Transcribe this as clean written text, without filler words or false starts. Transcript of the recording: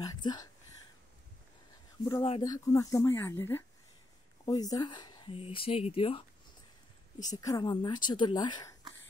Bıraktı. Buralarda konaklama yerleri. O yüzden şey gidiyor. İşte karavanlar, çadırlar.